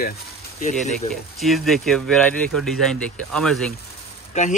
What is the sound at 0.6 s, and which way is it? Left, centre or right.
Speech, left.